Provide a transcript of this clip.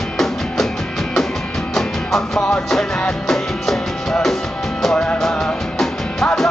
Unfortunately changed us forever.